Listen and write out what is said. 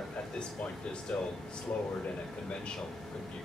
At this point, they're still slower than a conventional computer.